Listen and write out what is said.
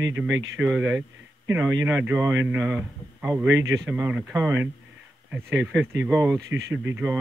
Need to make sure that, you know, you're not drawing an outrageous amount of current. At say 50 volts, you should be drawing.